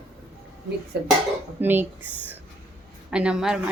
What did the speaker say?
Mix. Mix. અને અમારા.